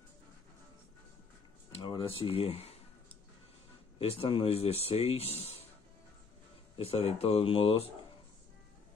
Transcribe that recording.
Ahora sigue. Esta no es de 6. Esta de todos modos.